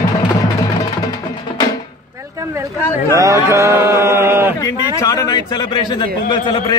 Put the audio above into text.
Welcome, welcome. Guindy Charter Night celebrations and Pongal celebrations.